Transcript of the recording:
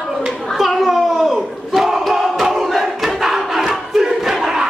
Whano! Ko ngā taru nei ki tātara, tīketara!